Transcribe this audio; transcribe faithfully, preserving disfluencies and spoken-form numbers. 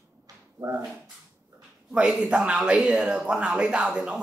Vâng. Vậy thì thằng nào lấy, con nào lấy tao thì nó.